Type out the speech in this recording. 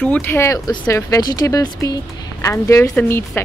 Fruit है, उस तरफ वेजिटेबल्स भी, and there is the meat.